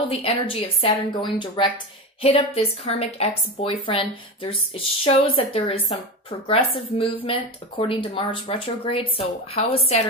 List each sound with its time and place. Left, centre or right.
0.1 s speech: left